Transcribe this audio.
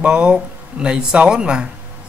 បូកនៃ0បាទ។